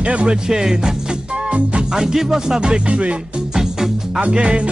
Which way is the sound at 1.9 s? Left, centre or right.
Centre.